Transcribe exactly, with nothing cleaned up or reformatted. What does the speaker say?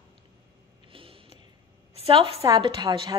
Self-sabotage has